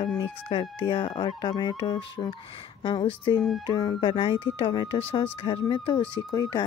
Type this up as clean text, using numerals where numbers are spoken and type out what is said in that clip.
Mix कर दिया। और टमाटो उस दिन बनाई थी टमाटो सॉस घर में, तो उसी को ही डाल।